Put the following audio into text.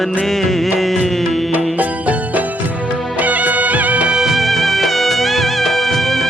ने।